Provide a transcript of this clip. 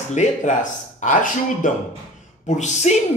Letras ajudam. Por si.